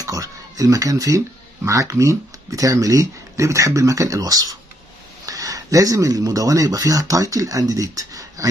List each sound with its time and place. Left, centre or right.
0.0 s speech: right